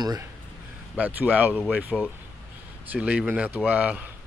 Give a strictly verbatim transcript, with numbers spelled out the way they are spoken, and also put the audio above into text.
About two hours away, folks. She leaving after a while.